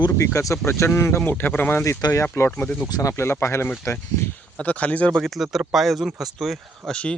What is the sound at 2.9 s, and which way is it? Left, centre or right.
Speech, left.